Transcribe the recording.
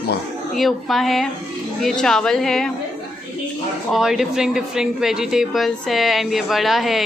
ये उपमा है, ये चावल है और different different vegetables है एंड ये वड़ा है।